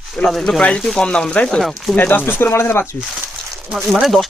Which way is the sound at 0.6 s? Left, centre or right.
Centre.